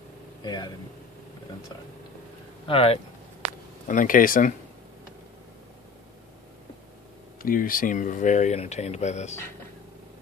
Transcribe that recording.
Yeah, I didn't. That's all right. All right. And then Kason, you seem very entertained by this.